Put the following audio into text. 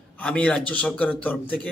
আমি রাজ্য সরকারের তরফ থেকে।